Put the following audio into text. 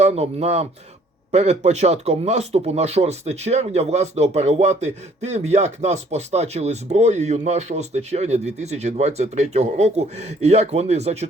Станом на перед початком наступу на 6 червня, власне, оперувати тим, як нас постачили зброєю на 6 червня 2023 року, і як вони за